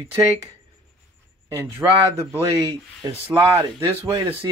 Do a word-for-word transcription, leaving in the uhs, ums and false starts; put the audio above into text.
You take and drive the blade and slide it this way to see.